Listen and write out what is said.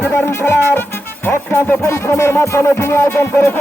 খেলার অক্লান্ত পরিশ্রমের মাধ্যমে যিনি আয়োজন করেছেন।